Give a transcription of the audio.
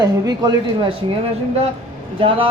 Heavy কোয়ালিটির machine. এই মেশিনটা যারা